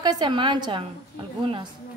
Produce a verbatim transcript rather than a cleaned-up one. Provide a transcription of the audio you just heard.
Que se manchan algunas.